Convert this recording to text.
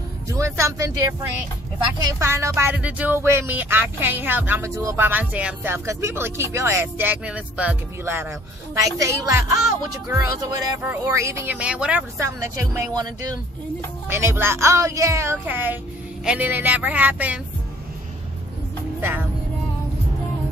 Doing something different. If I can't find nobody to do it with me, I can't help. I'm going to do it by my damn self. Because people will keep your ass stagnant as fuck if you let them. Like, say you like, oh, with your girls or whatever, or even your man, whatever, something that you may want to do. And they be like, oh, yeah, okay. And then it never happens. So.